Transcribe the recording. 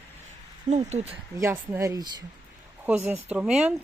Ну, тут ясна річ, хозінструмент.